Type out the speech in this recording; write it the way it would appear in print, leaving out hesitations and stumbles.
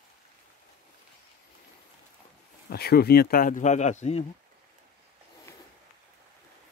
A chuvinha tá devagarzinho.